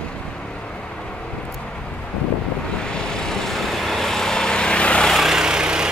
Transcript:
(no speech)